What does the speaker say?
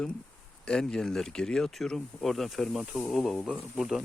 En yenileri geriye atıyorum. Oradan fermante ola ola buradan.